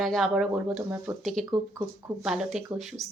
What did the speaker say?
আগে আবারও বলবো, তোমরা প্রত্যেকে খুব খুব খুব ভালো থেকো, সুস্থ।